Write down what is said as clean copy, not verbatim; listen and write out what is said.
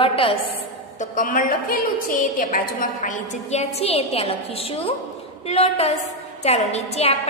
Lotus. તો કમળ લખેલું છે, ત્યાં બાજુમાં ખાલી જગ્યા છે, ત્યાં લખીશું લોટસ. ચાલો, નીચે.